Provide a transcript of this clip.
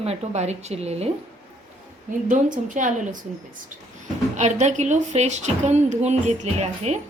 Tomato बारीक चिरलेले आणि 2 चमचे आलं लसूण पेस्ट. अर्धा kilo fresh chicken धुवून घेतलेले आहे.